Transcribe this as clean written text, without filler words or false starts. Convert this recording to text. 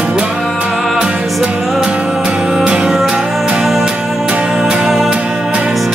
Rise up, rise.